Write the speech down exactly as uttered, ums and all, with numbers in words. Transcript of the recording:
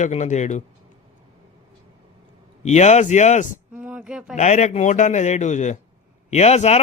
કે નથી અડ્યું? Yes yes. મોઘે. Direct મોઢાને જ અડ્યું છે. યસ.